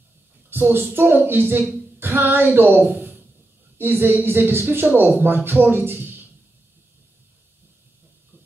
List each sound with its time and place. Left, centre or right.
0.5 s a woman's voice: right